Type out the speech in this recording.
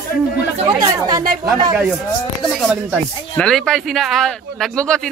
Salamat kayo. Ito makamalimtan. Nalipay sina nagmugot si.